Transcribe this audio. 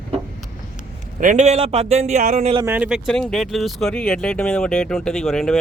2018 6వ నెల మ్యానుఫ్యాక్చరింగ్. డేట్లు చూసుకోరి, హెడ్ లైట్ మీద ఒక డేట్ ఉంటుంది. ఇగో. రెండు వేల.